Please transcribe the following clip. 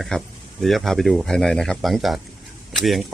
ครับเดี๋ยวจะพาไปดูภายในนะครับ หลังจากเรียง